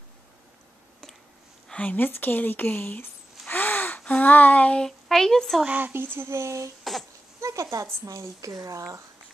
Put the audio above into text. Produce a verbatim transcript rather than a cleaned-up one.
Hi, Miss Kaylee Grace. Hi. Are you so happy today? Look at that smiley girl.